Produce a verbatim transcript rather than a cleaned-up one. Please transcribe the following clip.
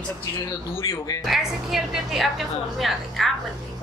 सब चीज़ों से तो दूर ही हो गए। ऐसे खेलते थे, अब क्या फोन में आ गई, ऐप बन गई।